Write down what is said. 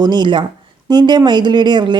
തോന്നിയില്ല. നിന്റെ മൈഥിലിയുടെ.